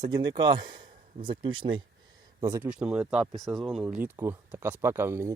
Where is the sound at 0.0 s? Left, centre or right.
Centre.